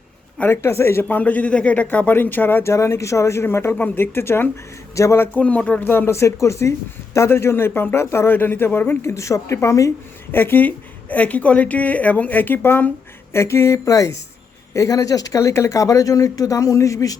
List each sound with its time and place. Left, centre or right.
0.4 s a woman's voice: left
1.0 s a woman's voice: left
2.6 s a woman's voice: left
5.0 s speech: left
5.3 s a woman's voice: left
5.8 s a woman's voice: left
7.3 s a woman's voice: left
8.3 s a woman's voice: left
10.3 s a woman's voice: left
13.3 s speech: left